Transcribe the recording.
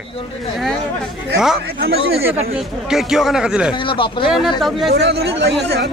হা? কিয় কাৰণে কাটিলে?